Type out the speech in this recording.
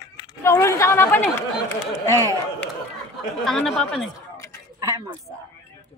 Ya Allah, ini tangan apa nih? Tangan apa-apa nih? Masa.